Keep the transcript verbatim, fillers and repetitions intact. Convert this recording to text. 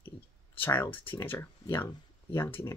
child, teenager, young, young teenager.